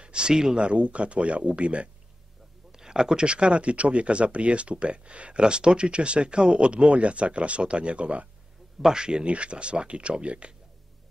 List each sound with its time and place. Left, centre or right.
0.0 s speech: right
0.6 s speech: right
2.7 s speech: centre; by 8.3 s right
8.8 s speech: centre